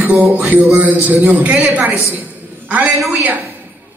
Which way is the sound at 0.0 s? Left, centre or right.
Right.